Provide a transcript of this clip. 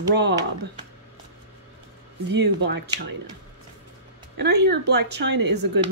Rob view Blac Chyna. And I hear Blac Chyna is a good